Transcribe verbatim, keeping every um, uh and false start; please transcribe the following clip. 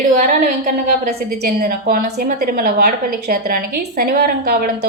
ఏడు వారాల వెంకన్నగా ప్రసిద్ధి చెందిన కోనసీమ తిరుమల వాడపల్లి క్షేత్రానికి శనివారం కావడంతో.